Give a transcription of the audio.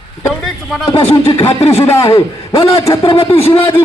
तेवढीच मनापासूनची खात्री सुद्धा आहे. मला छत्रपती शिवाजी.